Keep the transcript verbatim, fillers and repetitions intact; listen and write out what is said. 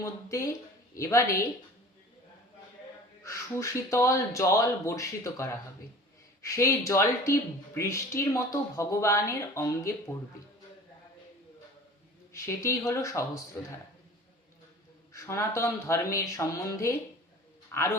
মধ্যে এবারে সুশীতল জল বর্ষিত করা হবে। সেই জলটি বৃষ্টির মতো ভগবানের অঙ্গে পড়বে, সেটিই হলো সহস্রধারা। সনাতন ধর্মের সম্বন্ধে আরও।